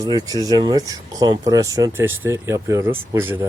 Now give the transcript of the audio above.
323 kompresyon testi yapıyoruz bujide.